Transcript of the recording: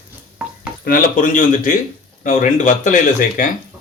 இப்போ நல்லா பொரிஞ்சு வந்துட்டு நான் ஒரு 2 வத்தலையில் சேர்க்கேன்.